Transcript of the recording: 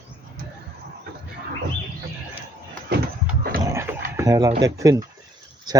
แล้วเราจะขึ้น